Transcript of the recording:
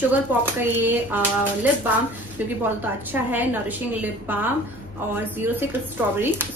Sugar pop का ये lip balm जो कि बहुत अच्छा है, nourishing lip balm और 06 स्ट्रॉबेरी।